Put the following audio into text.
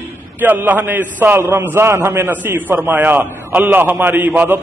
कि अल्लाह ने इस साल रमज़ान हमें नसीब फरमाया। अल्लाह हमारी इबादत।